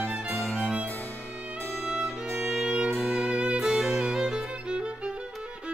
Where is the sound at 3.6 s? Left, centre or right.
Centre.